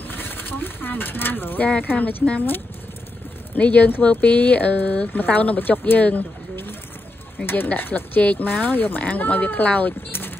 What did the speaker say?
ខ្ញុំខានមួយឆ្នាំលើ ចាខានមួយឆ្នាំហើយនេះយើងធ្វើពីម្សៅនំបញ្ចុកយើងយើងដាក់ស្លឹកចេកមកយកមកអាំងកុំឲ្យវាខ្លោច។